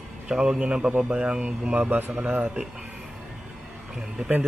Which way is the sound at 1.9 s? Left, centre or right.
Right.